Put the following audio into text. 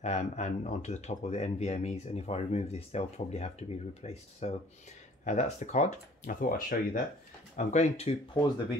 and onto the top of the NVMe's, and if I remove this, they'll probably have to be replaced. So that's the card. I thought I'd show you that. I'm going to pause the video.